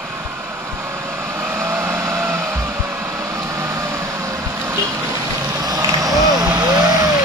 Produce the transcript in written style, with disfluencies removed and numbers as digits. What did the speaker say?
(no speech)